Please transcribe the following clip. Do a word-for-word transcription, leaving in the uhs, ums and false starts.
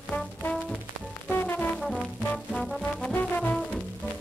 (no speech)